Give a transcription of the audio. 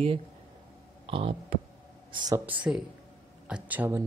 आप सबसे अच्छा बनिए।